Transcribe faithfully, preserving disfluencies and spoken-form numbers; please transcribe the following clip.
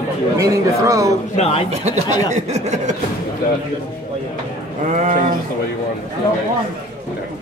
Meaning to throw. No, I, I know. That changes the way you want to.